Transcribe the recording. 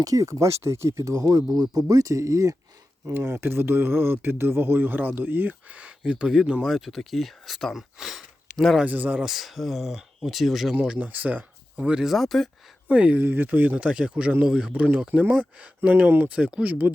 Бачите, які під вагою були побиті і під вагою граду, і відповідно мають отакий стан. Наразі зараз оці вже можна все вирізати. Ну і відповідно, так як вже нових бруньок нема на ньому, цей кущ буде.